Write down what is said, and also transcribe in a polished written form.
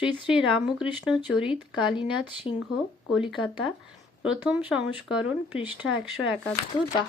শ্রী শ্রী রামকৃষ্ণ চরিত, কালীনাথ সিংহ, কলিকাতা, প্রথম সংস্করণ, পৃষ্ঠা 171।